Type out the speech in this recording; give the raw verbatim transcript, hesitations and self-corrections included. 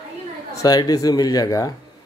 Side से मिल जाएगा।